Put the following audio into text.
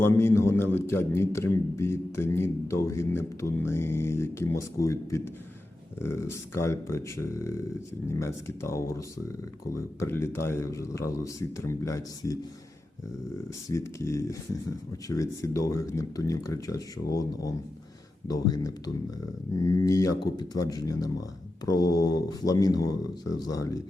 Фламінго не летять ні трембіти, ні довгі Нептуни, які маскують під скальпи чи ці німецькі тауруси, коли прилітає, вже зразу всі тремблять, всі свідки, очевидці довгих Нептунів кричать, що он довгий Нептун. Ніякого підтвердження нема. Про фламінго це взагалі.